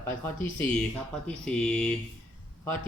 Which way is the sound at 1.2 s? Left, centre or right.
Centre.